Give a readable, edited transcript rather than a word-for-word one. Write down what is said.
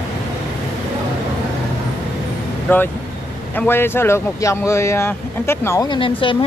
Rồi em quay sơ lược một vòng rồi em test nổ cho anh em xem.